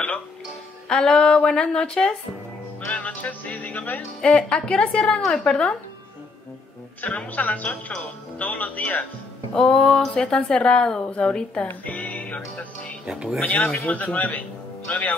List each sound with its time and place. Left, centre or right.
0.8 s speech: centre
2.9 s music: left
4.2 s a woman's voice: centre
7.0 s music: left
9.5 s speech: centre
11.6 s speech: left
13.0 s speech: centre
13.4 s music: left